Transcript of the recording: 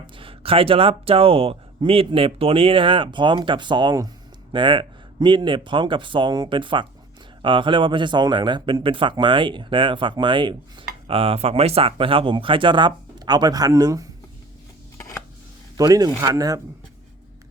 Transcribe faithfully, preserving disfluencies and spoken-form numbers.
ใครจะรับเจ้ามีดเหน็บตัวนี้นะฮะพร้อมกับซองนะฮะมีดเหน็บพร้อมกับซองเป็นฝัก เอ่อเขาเรียกว่าไม่ใช่ซองหนังนะเป็นเป็นฝักไม้นะฝักไม้ เอ่อฝักไม้สักนะครับผมใครจะรับเอาไปพันหนึ่ง ตัวนี้หนึ่งพันนะครับ